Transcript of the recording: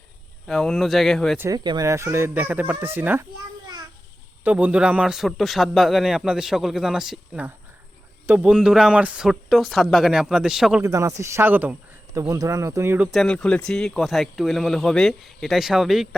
অন্য জায়গায় হয়েছে, ক্যামেরা আসলে দেখাতে পারতেছি না। তো বন্ধুরা, আমার ছোট্ট ছাদ বাগানে আপনাদের সকলকে জানাচ্ছি না। তো বন্ধুরা, আমার ছোট্ট ছাদ বাগানে আপনাদের সকলকে জানাচ্ছি স্বাগতম। তো বন্ধুরা, নতুন ইউটিউব চ্যানেল খুলেছি, কথা একটু এলোমেলো হবে, এটাই স্বাভাবিক।